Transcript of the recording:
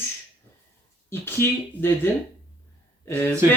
2 dedin. Ve